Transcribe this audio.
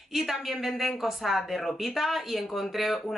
Y también venden cosas de ropita y encontré una